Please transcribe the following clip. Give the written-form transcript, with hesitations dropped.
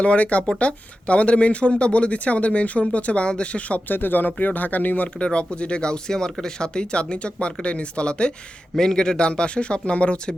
সালোয়ারের কাপড়টা। তো আমাদের মেইন শোরুমটা বলে দিচ্ছি। আমাদের মেইন শোরুমটা হচ্ছে বাংলাদেশের সবচাইতে জনপ্রিয় ঢাকা নিউ মার্কেটের অপোজিটে গাউসিয়া মার্কেটের সাথেই চাঁদনি চক মার্কেটের নিচতলাতে মেইন গেটের ডান পাশে। শপ নাম্বার হচ্ছে।